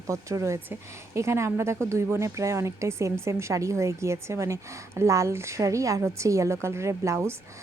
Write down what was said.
পত্র রয়েছে। এখানে আমরা দেখো দুই বোনে প্রায় অনেকটাই সেম সেম শাড়ি হয়ে গিয়েছে, মানে লাল শাড়ি আর হচ্ছে ইয়েলো কালারের ব্লাউজ।